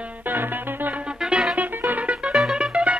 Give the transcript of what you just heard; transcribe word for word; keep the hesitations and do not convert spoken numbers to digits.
(no speech)